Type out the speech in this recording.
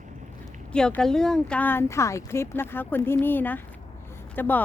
เกี่ยวกับเรื่องการถ่ายคลิปนะคะ คนที่นี่นะ จะบอก